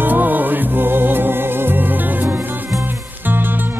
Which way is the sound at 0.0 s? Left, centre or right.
Right.